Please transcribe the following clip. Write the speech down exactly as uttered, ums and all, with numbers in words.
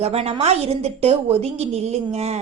கவனமா இருந்துட்டு ஒதுங்கி நில்லுங்க.